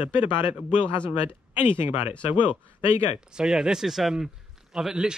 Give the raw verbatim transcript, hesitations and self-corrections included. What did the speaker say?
A bit about it, but Will hasn't read anything about it. So Will, there you go. So yeah, this is, um, I've literally